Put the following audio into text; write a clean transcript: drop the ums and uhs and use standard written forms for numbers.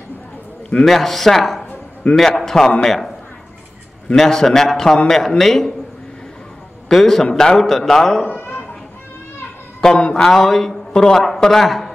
នសនធម្មៈ។ នសនធម្មៈនេះ គឺសំដៅទៅដល់កុំឲ្យព្រាត់ប្រាស។